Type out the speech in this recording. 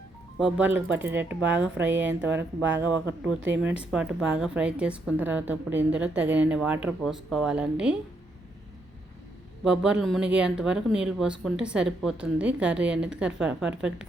బొబ్బర్లకు పట్టేటట్టు బాగా ఫ్రై అయ్యేంత వరకు బాగా ఒక 2-3 మినిట్స్ పాటు బాగా ఫ్రై చేసుకున్న తర్వాత ఇప్పుడు ఇందులో తగినన్ని వాటర్ పోసుకోవాలండి. బొబ్బర్లు మునిగేంత వరకు నీళ్ళు పోసుకుంటే సరిపోతుంది. కర్రీ అనేది పర్ఫెక్ట్.